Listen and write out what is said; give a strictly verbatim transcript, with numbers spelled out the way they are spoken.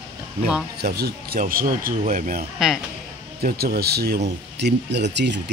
没有，小时小时候智慧没有？哎，就这个是用金那个金属。